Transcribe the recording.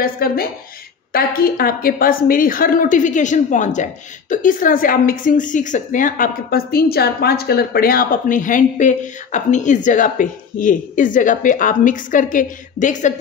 Press कर दें ताकि आपके पास मेरी हर नोटिफिकेशन पहुंच जाए। तो इस तरह से आप मिक्सिंग सीख सकते हैं। आपके पास 3, 4, 5 कलर पड़े हैं, आप अपने हैंड पे, अपनी इस जगह पे, ये इस जगह पे आप मिक्स करके देख सकते हैं।